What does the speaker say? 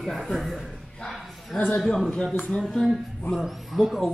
Back right here. As I do, I'm going to grab this hamstring. I'm going to look away.